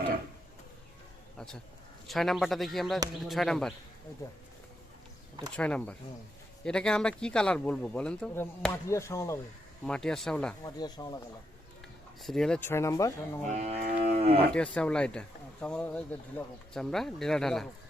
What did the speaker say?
আচ্ছা, 6 নাম্বারটা দেখি আমরা। এটা 6 নাম্বার। এটা। এটা 6 নাম্বার। এটাকে আমরা কি কালার বলবো বলেন তো? এটা মাটিয়া শ্যামলা ভাই। মাটিয়ার শ্যাওলা। মাটিয়া শ্যামলা কালার। সিরিয়ালের 6 নাম্বার। 6 নম্বর। মাটিয়ার শ্যাওলা এটা। চামড়া ভাই ঢিলা খুব। চামড়া ঢেলা ঢালা।